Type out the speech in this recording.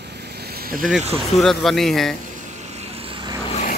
इतनी खूबसूरत बनी है।